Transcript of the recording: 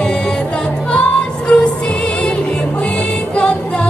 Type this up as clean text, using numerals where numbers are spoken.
Этот вальс грустили мы когда.